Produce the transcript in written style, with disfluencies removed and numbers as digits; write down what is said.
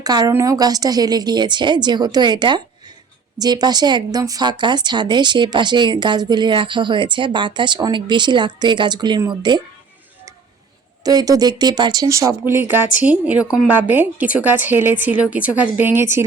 কারণেও গাছটা হেলে গিয়েছে। যেহেতু এটা যে পাশে একদম ফাঁকা ছাদে, সেই পাশে গাছগুলি রাখা হয়েছে, বাতাস অনেক বেশি লাগতো এই গাছগুলির মধ্যে। তো এই তো দেখতেই পারছেন সবগুলি গাছই এরকমভাবে, কিছু গাছ হেলেছিল, কিছু গাছ ভেঙেছিল।